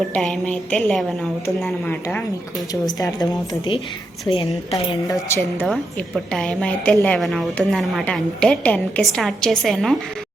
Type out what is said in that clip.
Time అయితే 11 అవుతుందన్నమాట. మీకు చూస్తే అర్థమవుతుంది. సో ఎంత ఎండ వచ్చిందో. ఇప్పుడు టైం అయితే 11 అవుతుందన్నమాట. అంటే 10కి స్టార్ట్ చేశాను.